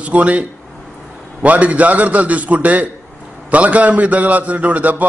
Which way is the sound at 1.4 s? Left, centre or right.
Right.